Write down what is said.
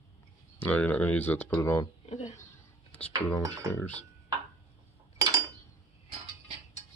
No, you're not going to use that to put it on. Okay. Just put it on with your fingers.